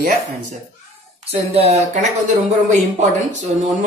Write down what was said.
Answer. So இந்த கணக்கு வந்து ரொம்ப ரொம்ப இம்பார்ட்டன்ட். ஸோ இந்த ஒன்.